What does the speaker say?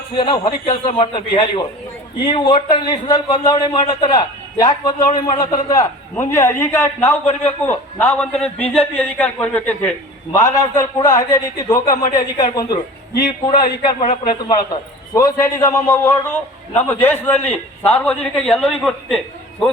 ಜನ ಹೊರಗೆ ಕೆಲಸ ಮಾಡ್ತಾರೆ ಬಿಹಾರಿಗಳು. ಈ ವೋಟರ್ ಲಿಸ್ಟ್ ದಲ್ಲಿ ಬದಲಾವಣೆ ಮಾಡ್ಲತ್ತಾರ. ಯಾಕೆ ಬದಲಾವಣೆ ಮಾಡ್ಲತ್ತಾರ? ಮುಂದೆ ಅಧಿಕಾರಕ್ಕೆ ನಾವು ಬರಬೇಕು, ನಾವಂದ್ರೆ ಬಿಜೆಪಿ ಅಧಿಕಾರಕ್ಕೆ ಬರ್ಬೇಕಂತ ಹೇಳಿ. ಮಹಾರಾಷ್ಟ್ರದಲ್ಲಿ ಕೂಡ ಅದೇ ರೀತಿ ಧೋಕಾ ಮಾಡಿ ಅಧಿಕಾರಕ್ಕೆ ಬಂದ್ರು. ಈಗ ಕೂಡ ಅಧಿಕಾರ ಮಾಡೋ ಪ್ರಯತ್ನ ಮಾಡ್ತಾರೆ. ಸೋಷಿಯಲಿಸಮ್ ಎಂಬ ವರ್ಡು ನಮ್ಮ ದೇಶದಲ್ಲಿ ಸಾರ್ವಜನಿಕ ಎಲ್ಲರಿಗೂ ಗೊತ್ತಿದೆ.